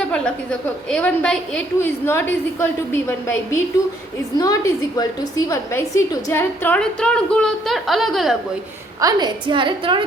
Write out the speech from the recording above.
પણ લખી શકો, a1 by a2 is not is equal to b1 by b2 is not is equal to c1 by c2, જ્યારે ત્રણે ત્રણ ગુણોત્તર અલગ અલગ હોય. અને જ્યારે ત્રણે